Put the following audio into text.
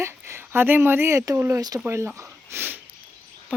அதே மாதிரி எடுத்து உள்ளே வச்சுட்டு போயிடலாம்.